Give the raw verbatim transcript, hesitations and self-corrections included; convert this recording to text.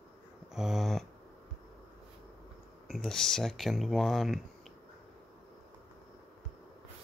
Uh, the second one.